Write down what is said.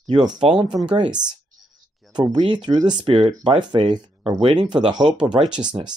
You have fallen from grace. For we, through the Spirit, by faith, are waiting for the hope of righteousness.